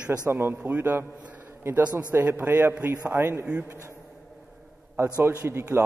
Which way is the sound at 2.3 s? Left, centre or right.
Right.